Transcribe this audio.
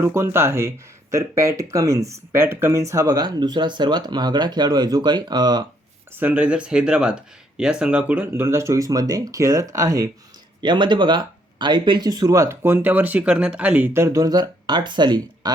कोणता आहे? तर पॅट कमिन्स. पॅट कमिन्स हा बघा दुसरा सर्वात महागडा खेळाडू आहे, जो काही सनरायझर्स हैदराबाद या संघाकडून 2024मध्ये खेळत आहे. यामध्ये बघा, IPLची सुरुवात कोणत्या वर्षी करण्यात आली? तर 2008 साली.